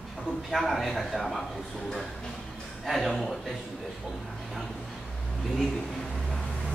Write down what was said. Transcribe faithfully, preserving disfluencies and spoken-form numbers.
အခုဖျားလာတဲ့ခါကျမှပိုဆိုးတော့အဲဒါကြောင့်မို့အသက်ရှူတဲ့ပုံစံအရမ်းကိုလေးလေးပင်ပင်။